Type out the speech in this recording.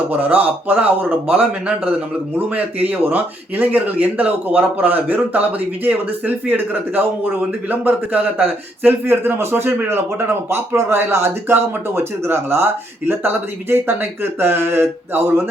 போறாரோ அப்பதான் அவரோட பலம் என்னன்றது நம்மளுக்கு முழுமையா தெரிய வரும். இளைஞர்கள் எந்த அளவுக்கு வரப்போறாங்க. வெறும் தளபதி விஜய் வந்து செல்ஃபி எடுக்கிறதுக்காகவும் ஒரு வந்து விளம்பரத்துக்காக செல்ஃபி எடுத்து நம்ம சோசியல் மீடியால போட்டா நம்ம பாப்புலர் ஆயிடலாம், அதுக்காக மட்டும் வச்சிருக்கிறாங்களா? இல்ல தளபதி விஜய் தன்னைக்கு அவர் வந்து